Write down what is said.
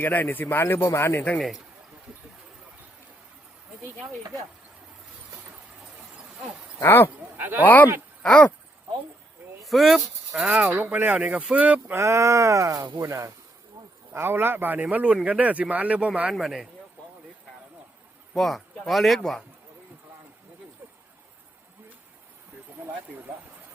ก็ได้นี่สิหมานหรือบ่หมานนี่ทั้งนี้ เอา พร้อม เอา ฟึบ อ้าว ลงไปแล้วนี่ก็ฟึบ พู้นน่ะ เอาละ บาดนี้มาลุ้นกันเด้อ สิหมานหรือบ่หมานบาดนี้ บ่ กอเหล็กบ่